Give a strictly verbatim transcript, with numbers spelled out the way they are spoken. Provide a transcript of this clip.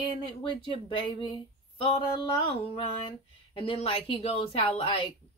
In it with you, baby, for the long run. And then like he goes how like.